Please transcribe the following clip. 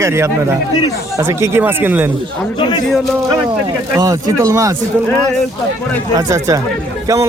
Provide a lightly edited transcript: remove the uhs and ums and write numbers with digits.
আপনারা আচ্ছা, কি কি মাছ কিনলেন? ও চিতল মাছ। আচ্ছা আচ্ছা, কেমন?